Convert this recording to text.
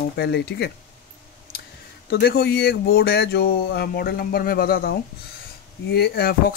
हूँ पहले ही, ठीक है। तो देखो ये एक बोर्ड है जो मॉडल नंबर मैं बताता हूँ। ये फॉक्स।